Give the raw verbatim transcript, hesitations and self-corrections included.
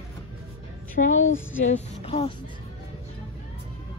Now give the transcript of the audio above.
Trails just cost.